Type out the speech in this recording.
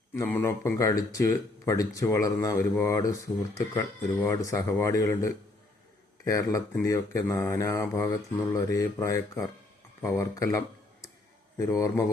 നമ്മളൊപ്പം കളിച്ച് പഠിച്ച് വളർന്ന ഒരുപാട് സുഹൃത്തുക്കൾ, ഒരുപാട് സഹപാഠികളുണ്ട്. കേരളത്തിന്റെയൊക്കെ നാനാഭാഗത്തു നിന്നുള്ള ഒരേ പ്രായക്കാർ. അപ്പോൾ അവർക്കെല്ലാം ഇതൊരു ഓർമ്മ.